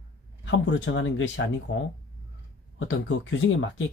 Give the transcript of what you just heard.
함부로 정하는 것이 아니고 어떤 그 규정에 맞게.